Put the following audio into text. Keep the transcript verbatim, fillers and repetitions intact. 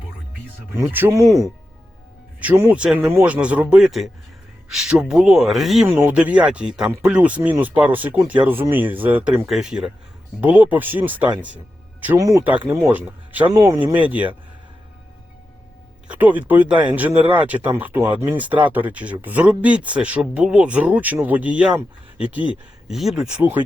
Ну чому? Чому це не можна зробити, щоб було рівно о дев'ятій, там плюс-мінус пару секунд, я розумію, затримка ефіра, було по всім станціям? Чому так не можна? Шановні медіа, хто відповідає, інженера чи там хто, адміністратори, чи що, зробіть це, щоб було зручно водіям, які їдуть, слухають.